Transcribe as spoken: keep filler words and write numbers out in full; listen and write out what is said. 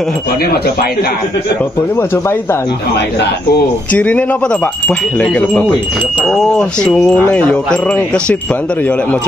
Babone Mojopahitan. Babone Mojopahitan. Pahitan. Cirine napa to, Pak? Wah, lha iki lho babon. Oh, sungune yo kereng kesit banter ya lek.